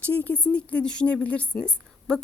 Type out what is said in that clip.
Kesinlikle düşünebilirsiniz.